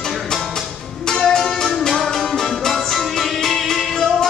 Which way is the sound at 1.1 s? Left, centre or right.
Centre.